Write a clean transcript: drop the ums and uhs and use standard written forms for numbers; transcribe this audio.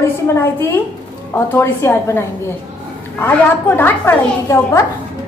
थोड़ी सी बनाई थी और थोड़ी सी आज बनाएंगे। आज आपको डांट पड़ रही थी क्या ऊपर?